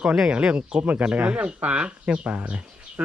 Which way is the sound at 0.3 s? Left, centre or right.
Right.